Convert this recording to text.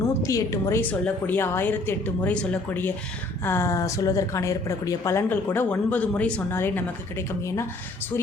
108 முறை சொல்லக்கூடிய, 1008 முறை சொல்லக்கூடிய சொல்வதற்கான ஏற்படக்கூடிய பலன்கள் கூட 9 முறை சொன்னாலே நமக்கு கிடைக்கும். ஏன்னா சூரிய